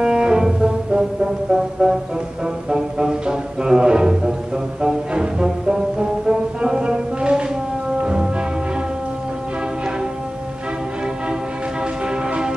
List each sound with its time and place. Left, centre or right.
0.0 s music: centre